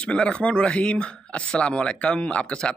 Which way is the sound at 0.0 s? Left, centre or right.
Centre.